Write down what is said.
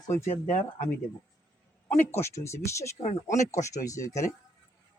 কৈফিয়ত দেওয়ার আমি দেব। অনেক কষ্ট হয়েছে, বিশ্বাস করেন অনেক কষ্ট হয়েছে ওইখানে।